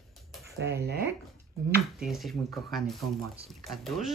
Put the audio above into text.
Felek, ty jesteś mój kochany pomocnik, a duży.